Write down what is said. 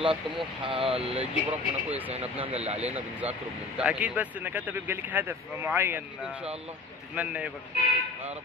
والله الطموح اللي يجيب ربنا كويس، إحنا بنعمل اللي علينا، بنذاكر وبنمتحن. أكيد، بس انك انت بيبقى لك هدف معين. ان شاء الله. تتمنى إيه بقى؟ يا رب.